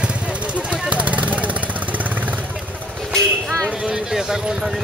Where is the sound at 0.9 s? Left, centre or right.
Right.